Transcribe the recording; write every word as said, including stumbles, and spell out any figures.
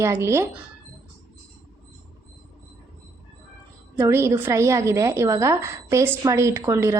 ಆಗಲಿ. ನೋಡಿ, ಇದು ಫ್ರೈ ಆಗಿದೆ. ಇವಾಗ ಪೇಸ್ಟ್ ಮಾಡಿ ಇಟ್ಕೊಂಡಿರೋ.